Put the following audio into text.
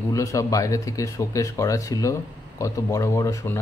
এগুলো সব বাইরে থেকে শোকেস করা ছিল, কত বড় বড় সোনার।